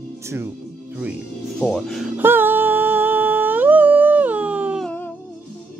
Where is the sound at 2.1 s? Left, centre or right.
Right.